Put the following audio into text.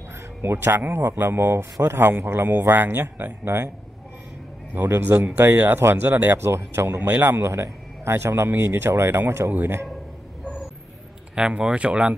Màu trắng hoặc là màu phớt hồng hoặc là màu vàng nhé. Đấy, đấy. Hồ điệp rừng cây đã thuần rất là đẹp rồi, trồng được mấy năm rồi đấy. 250.000 cái chậu này đóng vào chậu gửi này. Em có cái chậu lan.